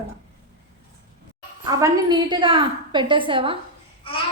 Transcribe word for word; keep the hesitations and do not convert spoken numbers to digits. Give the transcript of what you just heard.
అవన్నీ నీట్గా పెట్టేసావా?